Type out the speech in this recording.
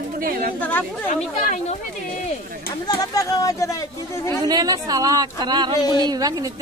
Ami to aino pede. Igune ole salak, tara aro buni ibak hinette.